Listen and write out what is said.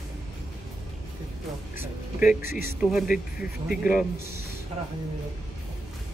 Specs is 250 grams.